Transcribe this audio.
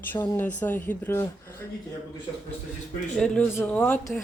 Нічого не загідроілюзувати. Проходите, я буду сейчас просто здесь пылесосить.